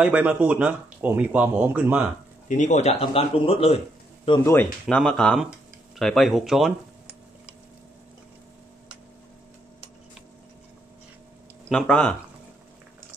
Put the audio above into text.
ใบมะกรูดนะก็มีความหอมขึ้นมาทีนี้ก็จะทำการปรุงรสเลยเริ่มด้วยน้ำมะขามใส่ไป6ช้อน น้ำปลา